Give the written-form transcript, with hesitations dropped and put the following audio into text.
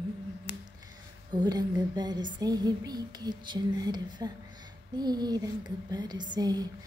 ओ रंग बरसे भीगे चुनर वाली रंग बरसे।